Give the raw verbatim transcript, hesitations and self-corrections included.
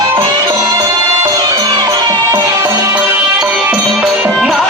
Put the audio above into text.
(no speech)